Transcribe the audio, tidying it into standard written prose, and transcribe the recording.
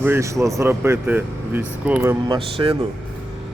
Вийшло зробити військовим машину.